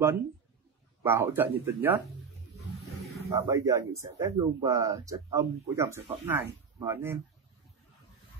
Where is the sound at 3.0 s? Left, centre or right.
Centre.